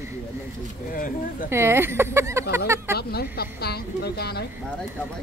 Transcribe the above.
ហេ តើឥឡូវចាប់នៅចាប់តាំងត្រូវការនៅ បាទហើយចាប់ហើយ។